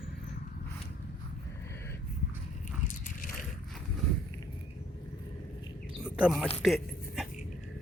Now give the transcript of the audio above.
అంతా మట్టే.